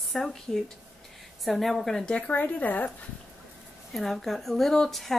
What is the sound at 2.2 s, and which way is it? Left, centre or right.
Speech, left.